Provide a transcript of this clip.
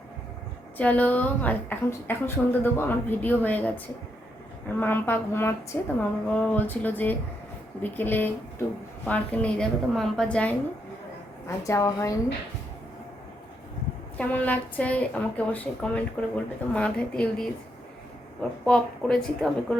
চলো, আর এখন এখন সন্ধ্যে দেবো, আমার ভিডিও হয়ে গেছে। আর মাম্পা ঘুমাচ্ছে, তো মাম্পা বাবা বলছিল যে বিকেলে একটু পার্কে নিয়ে যাবে, তো মাম্পা যায়নি আর যাওয়া হয়নি। কেমন লাগছে আমাকে অবশ্যই কমেন্ট করে বলবে। তো মাথায় তেল দিয়েছি, এবার পপ করেছি, তো আমি কোনো।